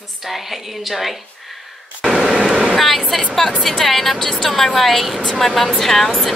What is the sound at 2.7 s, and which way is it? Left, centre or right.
A woman's voice, centre.